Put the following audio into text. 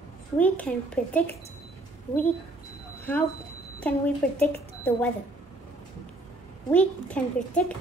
How can we predict the weather? We can predict.